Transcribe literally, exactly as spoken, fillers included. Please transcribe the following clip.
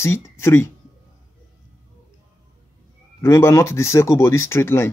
C three. Remember, not the circle, but this straight line.